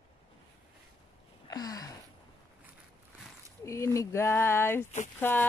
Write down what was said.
Ini guys, tuh.